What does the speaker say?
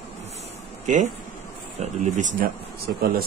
Okay, sebab dia lebih senyap. So kalau